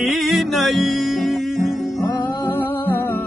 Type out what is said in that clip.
नहीं।